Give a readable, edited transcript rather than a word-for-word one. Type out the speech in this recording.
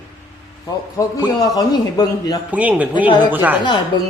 เขาคือว่าเขายิงให้เบิ่งสินะ ผู้หญิงเป็นผู้หญิงหรือผู้ชาย เจตนาให้เบิ่ง